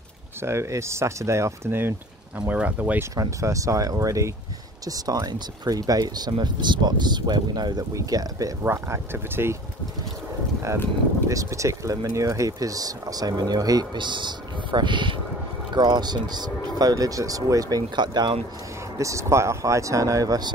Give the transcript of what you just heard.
So it's Saturday afternoon and we're at the waste transfer site already, just starting to pre-bait some of the spots where we know that we get a bit of rat activity. This particular manure heap is, I'll say manure heap, is fresh grass and foliage that's always been cut down. This is quite a high turnover, so